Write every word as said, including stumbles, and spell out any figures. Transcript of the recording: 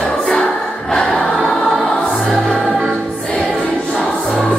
Ça balance, c'est une chanson.